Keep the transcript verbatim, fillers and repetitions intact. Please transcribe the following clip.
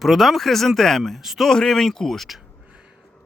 Продам хризантеми сто гривень кущ.